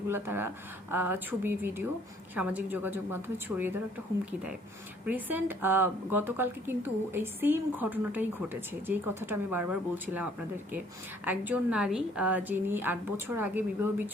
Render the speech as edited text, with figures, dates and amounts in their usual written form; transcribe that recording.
তারা ছবি, ভিডিও সামাজিক যোগাযোগ মাধ্যমে ছড়িয়ে দেওয়ার একটা হুমকি দেয়। রিসেন্ট গতকালকে কিন্তু এই সেম ঘটনাটাই ঘটেছে, যেই কথাটা আমি বারবার বলছিলাম আপনাদেরকে। একজন নারী যিনি 8 বছর আগে বিবাহ